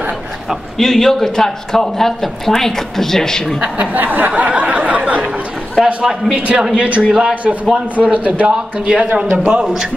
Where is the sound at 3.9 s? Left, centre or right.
Right.